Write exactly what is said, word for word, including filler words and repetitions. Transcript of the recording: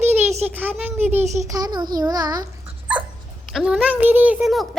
ดีๆสิคะนั่งดีๆสิคะหนูหิวเหรอ หนูนั่งดีๆสิลูก